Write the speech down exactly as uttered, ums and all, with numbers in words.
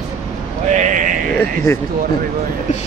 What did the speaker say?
Buena, estuvo re bueno.